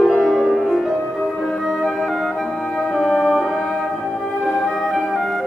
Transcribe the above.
(no speech)